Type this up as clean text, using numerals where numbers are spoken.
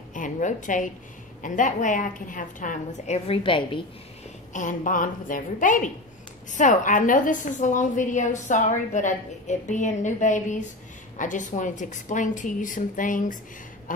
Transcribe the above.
And rotate, and that way I can have time with every baby and bond with every baby. So I know this is a long video, sorry, but it being new babies, I just wanted to explain to you some things.